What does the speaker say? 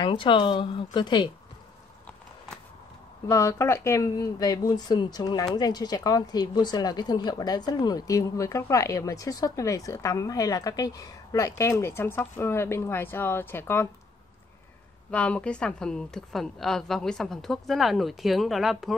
Cho cơ thể. Và các loại kem về Bunsen chống nắng dành cho trẻ con thì Bunsen là cái thương hiệu đã rất là nổi tiếng với các loại mà chiết xuất về sữa tắm hay là các cái loại kem để chăm sóc bên ngoài cho trẻ con. Và một cái sản phẩm thực phẩm và một cái sản phẩm thuốc rất là nổi tiếng đó là.